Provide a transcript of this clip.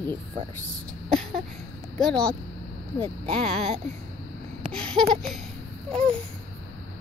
You first. Good luck with that.